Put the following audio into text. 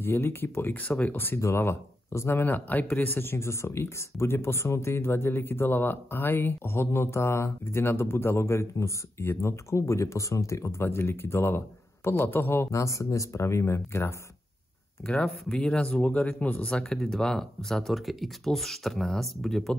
Dieliky po x-ovej osi doľava. To znamená, aj priesečník s osou x bude posunutý 2 dieliky doľava, aj hodnota, kde nadobúda logaritmus jednotku, bude posunutý o 2 dieliky doľava. Podľa toho následne spravíme graf. Graf výrazu logaritmus o základe 2 v zátvorke x plus 14 bude